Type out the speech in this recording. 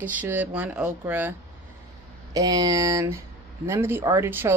It should, one okra, and none of the artichokes.